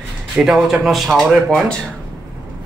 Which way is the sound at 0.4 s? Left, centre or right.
Centre.